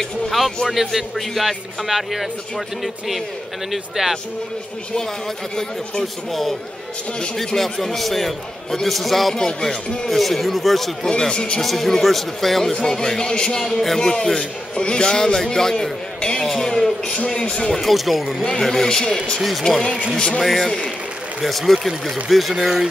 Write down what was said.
How important is it for you guys to come out here and support the new team and the new staff? Well, I think that first of all, the people have to understand that this is our program. It's a university program. It's a university family program. And with the guy like Dr. Coach Golden, that is, he's wonderful. He's a man that's looking, he's a visionary.